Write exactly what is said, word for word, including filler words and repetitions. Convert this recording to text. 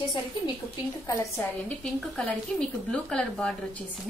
వచ్చేసరికి మీకు pink colour sari అండి. పింక్ కలర్ కి మీకు blue colour border వచ్చేసింది.